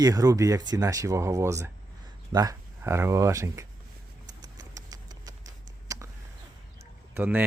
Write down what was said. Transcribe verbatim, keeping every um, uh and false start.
Грубі, як ці наші ваговози. Да? Хорошенька. То не.